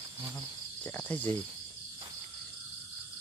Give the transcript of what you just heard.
Ngon lắm, chả thấy gì.